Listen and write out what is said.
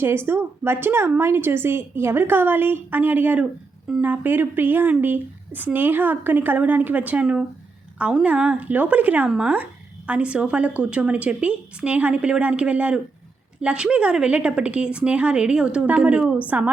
చేస్తూ వచ్చిన అమ్మాయిని చూసి ఎవరు కావాలి అని అడిగారు. నా పేరు ప్రియా అండి, స్నేహ అక్కని కలవడానికి వచ్చాను. అవునా, లోపలికి రా అమ్మా అని సోఫాలో కూర్చోమని చెప్పి స్నేహాని పిలవడానికి వెళ్ళారు. లక్ష్మి గారు వెళ్ళేటప్పటికి స్నేహ రెడీ అవుతూ తమరు.